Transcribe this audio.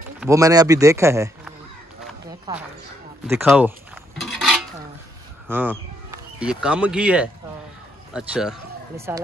वो मैंने अभी देखा है। देखा है। दिखाओ। हाँ, ये कम घी है। अच्छा। मसाला।